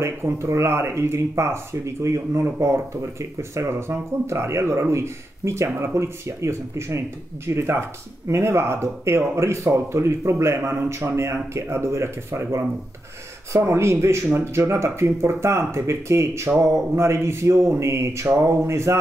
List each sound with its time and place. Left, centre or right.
0.0 s speech: right